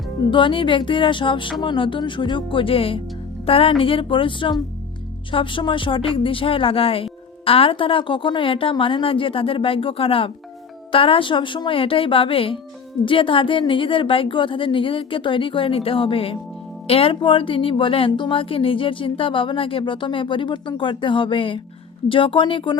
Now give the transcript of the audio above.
ধনী ব্যক্তিরা সবসময় নতুন সুযোগ খোঁজে। তারা নিজের পরিশ্রম সবসময় সঠিক দিশায় লাগায়, আর তারা কখনো এটা মানে না যে তাদের ভাগ্য খারাপ। তারা সবসময় এটাই ভাবে যে তাদের নিজেদের ভাগ্য তাদের নিজেদেরকে তৈরি করে নিতে হবে। এরপর তিনি বলেন, তোমাকে নিজের চিন্তা ভাবনাকে প্রথমে পরিবর্তন করতে হবে। যখনই কোনো